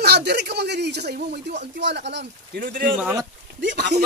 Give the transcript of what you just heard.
Na, dire ka man ganito sa imo, may tiwala ka lang. Maangat. Di, Ako.